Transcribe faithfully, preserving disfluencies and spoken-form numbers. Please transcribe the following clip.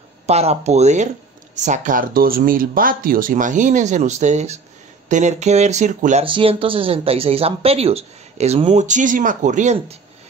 para poder sacar dos mil vatios. Imagínense ustedes tener que ver circular ciento sesenta y seis amperios. Es muchísima corriente.